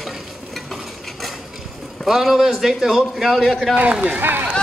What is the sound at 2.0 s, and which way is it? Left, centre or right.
A man's voice, centre.